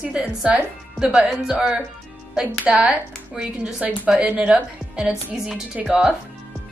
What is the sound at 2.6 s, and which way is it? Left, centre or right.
A woman's voice, centre.